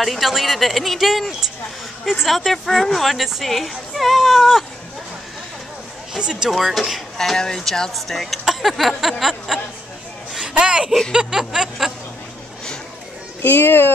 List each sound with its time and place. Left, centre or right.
0.0 s speech: centre
1.4 s a sound: centre
2.2 s speech: centre
6.1 s a sound: centre
6.5 s speech: centre
7.2 s speech: centre
10.4 s speech: centre
11.1 s a sound: centre
13.4 s speech: left